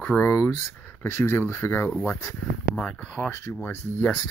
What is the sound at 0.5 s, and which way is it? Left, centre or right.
Speech, left.